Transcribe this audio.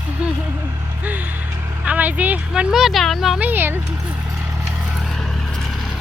เอาใหม่สิ มันมืดอ่ะ มันมองไม่เห็น